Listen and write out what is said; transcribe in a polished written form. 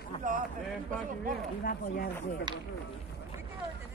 Bien, Paqui, bien. Iba a apoyarse.